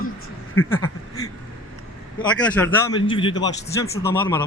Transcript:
Arkadaşlar, devam edince videoyu da başlatacağım. Şurada Marmara.